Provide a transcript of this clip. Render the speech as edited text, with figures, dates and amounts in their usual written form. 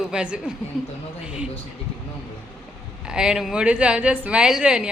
પાછું. એમ તો ન થાય કે બસની ટિકિટ ન મળે. એનું મોઢું જો, આમ જો સ્માઈલ જો એની.